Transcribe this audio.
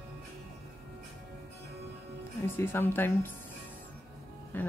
You see, sometimes, and